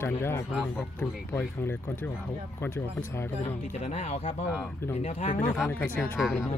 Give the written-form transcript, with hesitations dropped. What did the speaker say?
จารย์ยาครับพี่น้องครับ ถึงปล่อยครั้งแรกก่อนที่ออกพรรษาครับพี่น้อง พิจารณาเอาครับ พี่น้อง เป็นแนวทาง เป็นแนวทางในการเสี่ยงโชคนะ